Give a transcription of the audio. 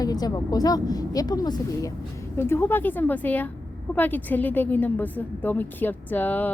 이제 먹고서 예쁜 모습이에요. 여기 호박이 좀 보세요. 호박이 젤리되고 있는 모습 너무 귀엽죠.